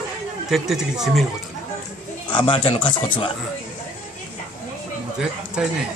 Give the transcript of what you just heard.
徹底的に攻めること。あ、麻雀の勝つコツは。もう絶対ね。